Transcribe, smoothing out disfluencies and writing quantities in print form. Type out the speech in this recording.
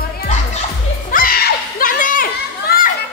Nani!